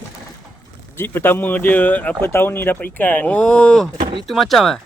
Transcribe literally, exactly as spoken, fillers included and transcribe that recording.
Jig pertama dia apa tahun ni dapat ikan. Oh, itu macam eh?